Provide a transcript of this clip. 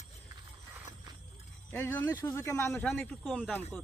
এই জন্য সুযোগে মানুষ এখন একটু কম দাম করছে।